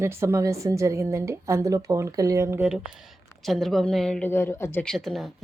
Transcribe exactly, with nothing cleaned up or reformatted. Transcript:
సమావేశం జరిగిందండి. అందులో పవన్ కళ్యాణ్ గారు, చంద్రబాబు నాయుడు గారు అధ్యక్షతన.